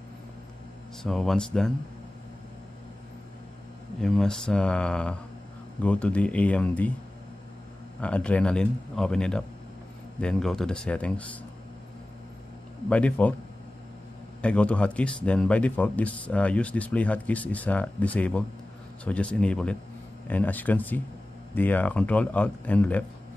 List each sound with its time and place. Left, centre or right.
1.0 s speech: centre
4.0 s speech: centre
8.0 s speech: centre
12.9 s speech: centre
14.4 s speech: centre